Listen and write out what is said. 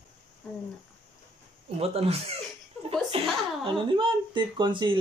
Ano na? Buat ano? Basta. Ano ni man? Tip concealer.